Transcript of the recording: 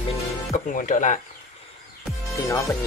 Mình cấp nguồn trở lại thì nó vẫn.